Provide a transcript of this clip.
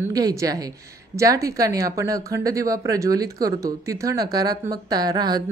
घ्यायचे आहे. ज्या ठिकाणी आपण अखंड दिवा प्रज्वलित करतो तिथं नकारात्मकता राहत.